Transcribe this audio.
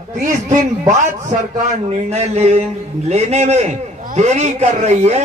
30 दिन बाद सरकार निर्णय लेने में देरी कर रही है।